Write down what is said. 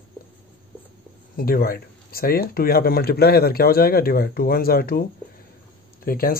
Divide, सही है। 2 यहाँ पे मल्टीप्लाई है, इधर क्या हो जाएगा divide, 2 1 are 2, तो ये कैंसिल।